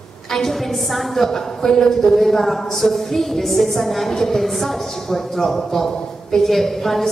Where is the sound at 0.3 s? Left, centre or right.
Centre.